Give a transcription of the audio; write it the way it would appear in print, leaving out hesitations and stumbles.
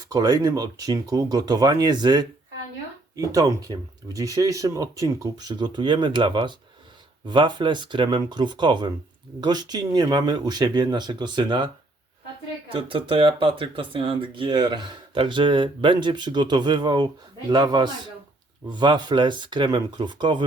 W kolejnym odcinku Gotowanie z Hanią i Tomkiem. W dzisiejszym odcinku przygotujemy dla Was wafle z kremem krówkowym. Gościnnie mamy u siebie naszego syna, Patryka. To ja, Patryk, pasjonat gier. Także będzie przygotowywał dla Was pomagał. Wafle z kremem krówkowym.